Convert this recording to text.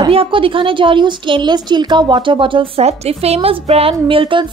अभी आपको दिखाने जा रही हूँ स्टेनलेस स्टील का water bottle set. The famous brand Milton.